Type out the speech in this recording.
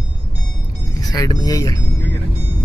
इस साइड में यही है।